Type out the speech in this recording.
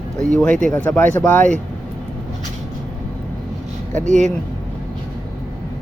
ไปอยู่ไฮเทคกันสบายๆ กันเอง